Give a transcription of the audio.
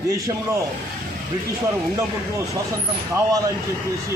దేశంలో బ్రిటిష్ వారు ఉండకూడదు, స్వాతంత్రం కావాలని చెప్పేసి.